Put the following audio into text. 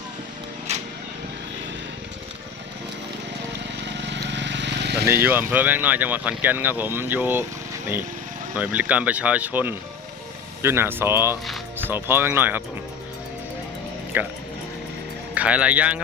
ตอนนี้อยู่อำเภอแวงน้อยจังหวัดขอนแก่นครับผมอยู่นี่หน่วยบริการประชาชน อยู่หน้าสภ.แวงน้อยครับผม ก็ ขายหลายอย่างครับ